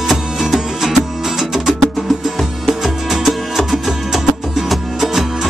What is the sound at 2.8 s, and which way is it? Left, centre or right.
Music, centre.